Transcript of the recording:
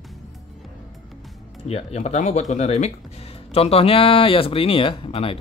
Ya, yang pertama buat konten remix. Contohnya ya seperti ini ya. Mana itu?